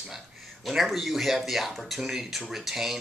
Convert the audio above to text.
Whenever you have the opportunity to retain